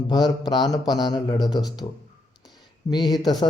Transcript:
भर प्राणपणानं लढत असतो. मीही तसाच.